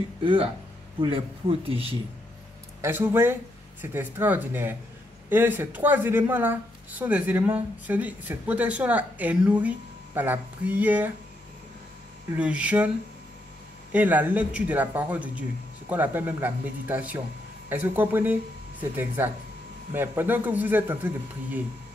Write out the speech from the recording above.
Eux pour les protéger. Est-ce que vous voyez? C'est extraordinaire. Et ces trois éléments-là sont des éléments, c'est-à-dire cette protection-là est nourrie par la prière, le jeûne et la lecture de la parole de Dieu. Ce qu'on appelle même la méditation. Est-ce que vous comprenez? C'est exact. Mais pendant que vous êtes en train de prier,